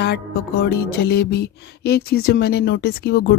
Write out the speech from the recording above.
चाट, पकौड़ी, जलेबी। एक चीज़ जो मैंने नोटिस की वो गुड़।